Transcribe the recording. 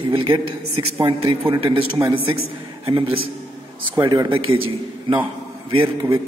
You will get 6.34 into 10 raised to minus 6 mm square divided by kg. Now where